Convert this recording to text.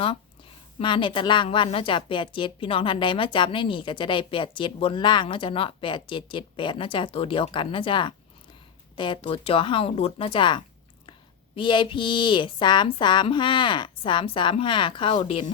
นาะ มาในตารางวันเนาะจ้ะ87พี่น้องท่านใดมาจับในนี่ก็จะได้87บนล่างเนาะจ้ะเนาะ8778เนาะจ้ะตัวเดียวกันเนาะจ้ะ แต่ตัวจอเฮาหลุดเนาะจ้ะ VIP 335 335เข้าเด่น